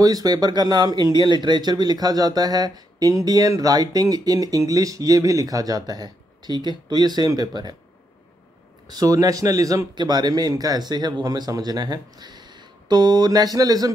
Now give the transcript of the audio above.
तो इस पेपर का नाम इंडियन लिटरेचर भी लिखा जाता है, Indian writing in English ये भी लिखा जाता है, ठीक है। तो ये सेम पेपर है। सो नेशनलिज्म के बारे में इनका ऐसे है, वो हमें समझना है। तो नेशनलिज्म।